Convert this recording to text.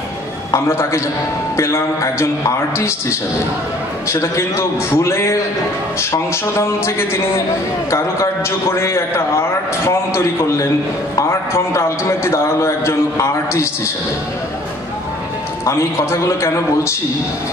আমরা তাকে পেলাম একজন আর্টিস্ট হিসেবে। সেটা কিন্তু ভুলের সংশোধন থেকে তিনি কারুকার্য করে একটা আর্ট ফর্ম তৈরি করলেন। আর্ট ফর্মটা আলটিমেটলি দাঁড়ালো একজন আর্টিস্ট হিসেবে। আমি কথাগুলো কেন বলছি?